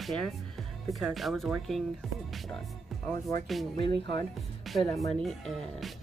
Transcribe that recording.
Hair because I was working, hold on, I was working really hard for that money, and